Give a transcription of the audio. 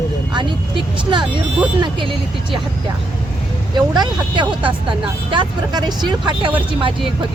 आणि तीक्ष्ण निर्घृण केलेली तिची हत्या. एवढाही हत्या होत असताना त्याच प्रकारे शीळ फाट्यावरची माझी एक भगिनी.